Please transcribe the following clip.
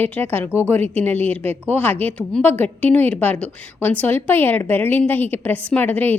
ಇಟ್ಟರೆ ಕರ್ಗೋಗೋ ರೀತಿಯಲ್ಲಿ ಇರಬೇಕು. ಹಾಗೆ ತುಂಬ ಗಟ್ಟಿನೂ ಇರಬಾರ್ದು. ಒಂದು ಸ್ವಲ್ಪ ಎರಡು ಬೆರಳಿಂದ ಹೀಗೆ ಪ್ರೆಸ್ ಮಾಡಿದ್ರೆ.